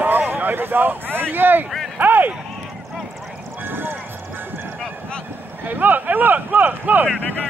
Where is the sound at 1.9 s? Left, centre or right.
Right.